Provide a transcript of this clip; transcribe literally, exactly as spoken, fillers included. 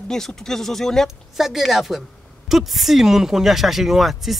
Gen sou tout rezo sosyo net. Sa gen la, frè m? Tout si moun kon ya chache yon atis.